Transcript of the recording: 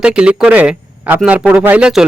Click করে আপনার প্রোফাইলে চলে।